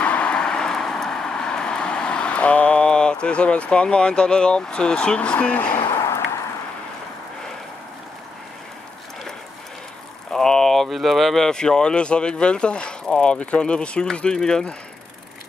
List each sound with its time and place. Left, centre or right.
0.0 s vehicle: left
5.9 s a sound: left
10.3 s speech: centre